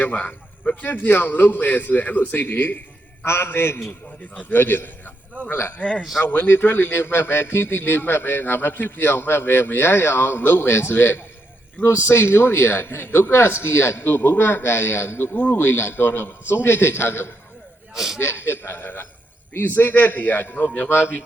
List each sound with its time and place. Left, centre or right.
0.0 s speech: left
0.9 s a man's voice: left
3.2 s a man's voice: left
4.4 s a man's voice: left
6.0 s a man's voice: centre
6.2 s a man's voice: left
17.9 s speech: centre
18.2 s a man's voice: left
20.4 s a man's voice: left